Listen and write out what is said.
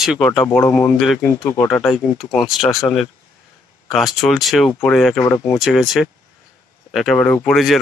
গোটা বড় মন্দিরে কিন্তু গোটাটাই কিন্তু কনস্ট্রাকশনের কাজ চলছে, উপরে একেবারে পৌঁছে গেছে। একেবারে উপরে যে।